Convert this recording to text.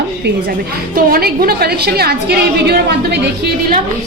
পেয়ে যাবে। তো অনেকগুলো কালেকশনই আজকের এই ভিডিওর মাধ্যমে দেখিয়ে দিলাম।